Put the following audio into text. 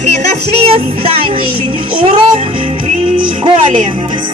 На свій останній урок в школі.